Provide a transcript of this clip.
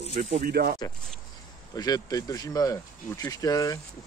Vypovídá. Takže teď držíme lučiště.